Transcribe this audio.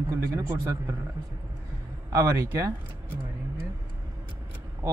Mumkinligini ko'rsatib turadi. Аварийка. Аварийка.